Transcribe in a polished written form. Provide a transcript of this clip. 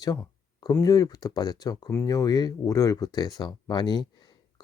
금요일부터 빠졌죠. 금요일, 월요일부터 해서 많이.